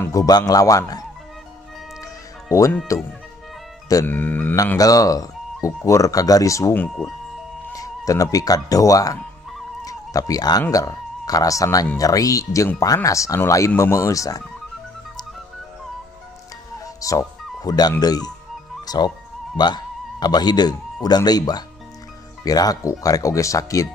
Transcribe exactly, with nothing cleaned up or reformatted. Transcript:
Gobang lawana. Untung teu nenggel ukur ka garis wungkul, teu nepi ka doang, tapi angger karasana nyeri jeung panas anu lain memeueusan. Sok hudang deui, sok bah, Abah hideung hudang deui bah. Piraku karek oge sakit.